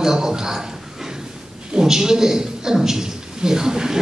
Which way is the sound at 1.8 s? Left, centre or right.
Centre.